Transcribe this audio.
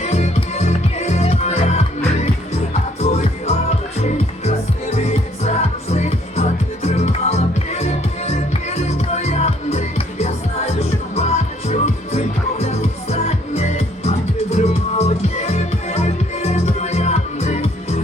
Білі, білі, білі троянди, а твої очі красиві, як завжди, а ти тримала білі, білі, білі троянди. Я знаю, що бачу твій погляд востаннє, а ти тримала білі, білі, білі троянди.